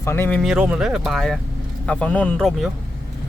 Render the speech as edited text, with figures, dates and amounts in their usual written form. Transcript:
ฝั่งนี้ไม่มีร่มเลยบ่ายนะเอาฝั่งโน้นร่มอยู่